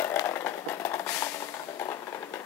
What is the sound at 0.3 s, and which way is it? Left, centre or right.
Vehicle, left.